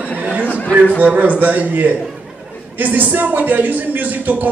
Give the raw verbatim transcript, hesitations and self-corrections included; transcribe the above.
You use pray for us that year. It's the same way they are using music to.